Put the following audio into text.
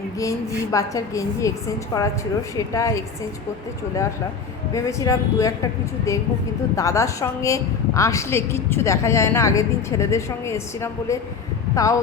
গেঞ্জি, বাচ্চার গেঞ্জি এক্সচেঞ্জ করার ছিল, সেটা এক্সচেঞ্জ করতে চলে আসলাম। ভেবেছিলাম দু একটা কিছু দেখবো, কিন্তু দাদার সঙ্গে আসলে কিচ্ছু দেখা যায় না। আগের দিন ছেলেদের সঙ্গে এসেছিলাম বলে তাও।